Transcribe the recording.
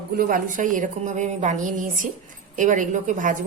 সবগুলো বালুশাহী এরকমভাবে আমি বানিয়ে নিয়েছি। এবার এগুলোকে ভাজবো।